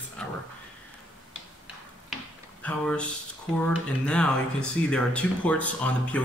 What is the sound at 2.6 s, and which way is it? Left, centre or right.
Speech, centre.